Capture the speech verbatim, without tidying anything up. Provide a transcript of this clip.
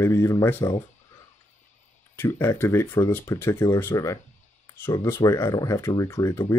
Maybe even myself, to activate for this particular survey. So this way I don't have to recreate the wheel.